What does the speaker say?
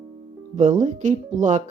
Великий плакав.